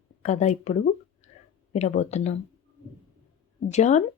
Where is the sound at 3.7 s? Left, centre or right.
Left.